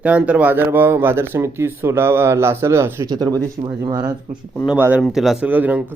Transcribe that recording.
त्यानंतर बाजारभाव, बाजार समिती लासलगाव, श्री छत्रपती शिवाजी महाराज कृषी उत्पन्न बाजार समिती लासलगाव, दिनांक.